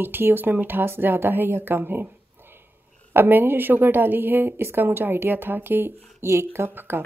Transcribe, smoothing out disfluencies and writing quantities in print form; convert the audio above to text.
मीठी है, उसमें मिठास ज़्यादा है या कम है। अब मैंने जो शुगर डाली है इसका मुझे आइडिया था कि ये 1 कप का।